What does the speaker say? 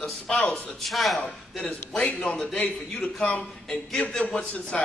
A spouse, a child that is waiting on the day for you to come and give them what's inside.